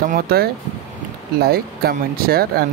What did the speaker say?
होता है। Like, comment, share and.